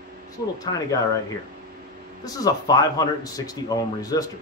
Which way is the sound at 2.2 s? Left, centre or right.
Centre.